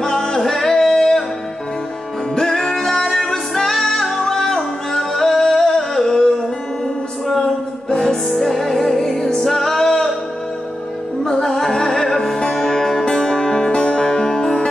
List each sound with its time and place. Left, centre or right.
0.0 s music: centre
2.3 s music: centre
7.9 s music: centre
11.4 s music: centre